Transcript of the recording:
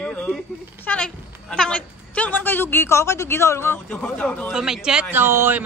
Sao lại thằng này trước vẫn quay du ký, có quay du ký rồi đúng không? Thôi mày chết rồi.